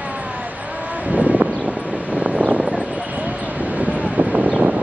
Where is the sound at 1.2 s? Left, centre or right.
Right.